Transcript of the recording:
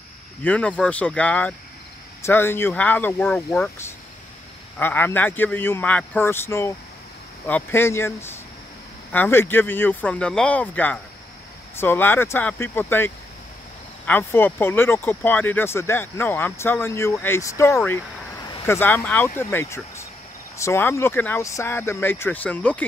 Universal God, telling you how the world works. I'm not giving you my personal opinions. I'm giving you from the law of God. So a lot of times people think I'm for a political party, this or that. No, I'm telling you a story because I'm out the matrix. So I'm looking outside the matrix and looking.